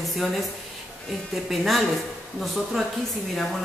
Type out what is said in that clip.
Penales. Nosotros aquí si miramos.